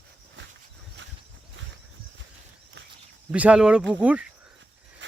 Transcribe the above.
বিশাল বড় পুকুর।